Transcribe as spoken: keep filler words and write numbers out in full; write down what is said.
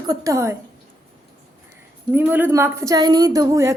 করতে হয়। নিম হলুদ মাখতে চাইনি, তবু।